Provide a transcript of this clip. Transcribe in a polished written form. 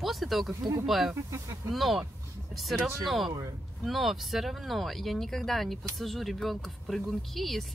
После того, как покупаю, но все равно я никогда не посажу ребенка в прыгунки, если